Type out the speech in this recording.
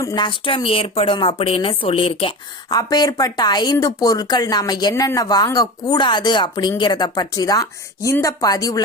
நஷ்டம் ஏற்படும் அப்படின்னு சொல்லியிருக்கேன். அப்பேற்பட்ட 5 பொருட்கள் நாம என்னென்ன வாங்கக்கூடாது அப்படிங்கிறத பற்றி தான் இந்த பதிவுல.